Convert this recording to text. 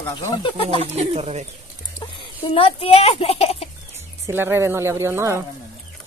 Un hoyito, Rebeca. Si no tiene. Si la Rebe no le abrió nada.